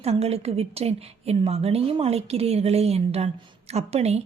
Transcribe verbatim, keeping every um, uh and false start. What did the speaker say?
தங்களுக்கு விற்றேன். என் மகனையும் அழைக்கிறீர்களே என்றான். அப்பனே.